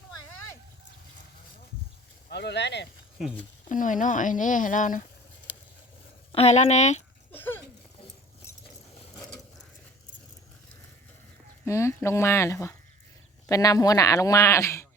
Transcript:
เอาโลดแล้วนี่ เอาหน่วยน้อยเด้ให้เรานะ เอาให้เราแน่ หืมลงมาแล้วพอ ไปนำหัวหน้าลงมาเลย